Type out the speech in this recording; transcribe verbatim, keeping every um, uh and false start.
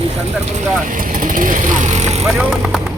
ఈ సందర్భంగా గుర్తు చేస్తున్నాను. మరియు.